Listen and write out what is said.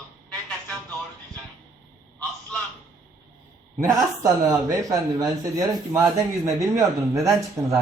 Ne desem doğru diyeceksin. Aslan. Ne aslanı abi beyefendi, ben size diyorum ki madem yüzme bilmiyordunuz neden çıktınız?